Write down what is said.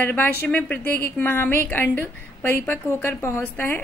गर्भाशय में प्रत्येक एक माह में एक अंड परिपक्व होकर पहुंचता है।